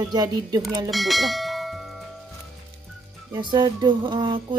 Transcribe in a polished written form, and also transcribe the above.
Jadi doh yang lembut lah. Biaso doh kuih.